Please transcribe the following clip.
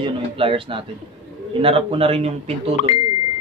Yun yung pliers natin. Hinarap ko na rin yung pinto doon.